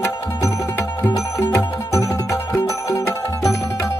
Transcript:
(no speech)